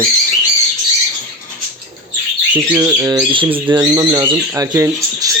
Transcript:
Çünkü dişimizi dinlendirmem lazım. Erkeğin.